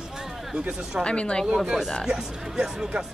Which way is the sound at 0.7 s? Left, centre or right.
Right.